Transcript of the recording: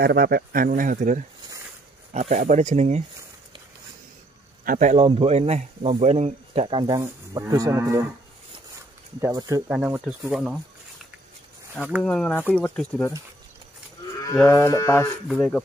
Arep apik anu neh, dulur. Apik apa jenenge? Apik lomboke neh, lomboke ning dak kandang wedhus ngono, dulur. Dak wedhus, kandang wedhusku kono. Aku ngono, aku ya wedhus, dulur. Ya lek pas duwe.